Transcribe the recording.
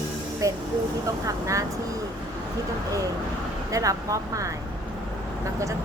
เป็นผู้ที่ต้องทำหน้าที่ที่ตนเองได้รับมอบหมาย มันก็จะ